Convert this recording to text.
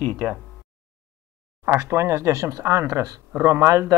82. Romalda.